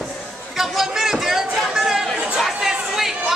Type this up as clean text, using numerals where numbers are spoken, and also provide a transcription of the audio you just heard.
You got 1 minute, Derek. 1 minute. Watch that sweep.